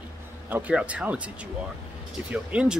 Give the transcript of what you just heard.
I don't care how talented you are. If your injury